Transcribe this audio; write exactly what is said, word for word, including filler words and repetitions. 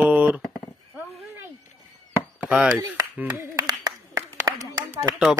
Four, five. হুম, একটাও।